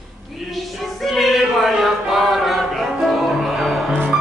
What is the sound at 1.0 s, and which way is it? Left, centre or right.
Choir, centre.